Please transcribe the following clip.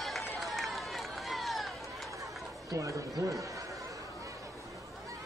Flag on the play.